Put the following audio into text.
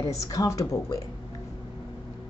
Is comfortable with.